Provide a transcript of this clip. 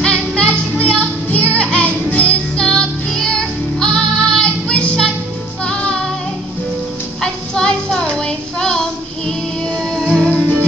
And magically appear and disappear. I wish I could fly. I'd fly far away from here.